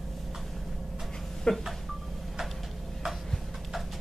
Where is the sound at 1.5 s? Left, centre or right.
Left.